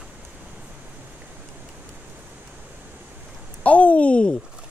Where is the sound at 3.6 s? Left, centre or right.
Left.